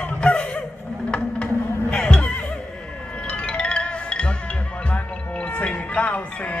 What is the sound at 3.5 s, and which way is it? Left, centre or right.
Music, centre.